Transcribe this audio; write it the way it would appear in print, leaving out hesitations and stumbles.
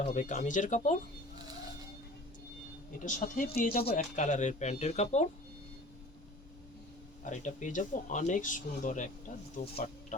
হবে কামিজের কাপড়। এটার সাথে পেয়ে যাব এক কালারের প্যান্টের কাপড়। আর এটা পেয়ে যাব অনেক সুন্দর একটা দোপাট্টা।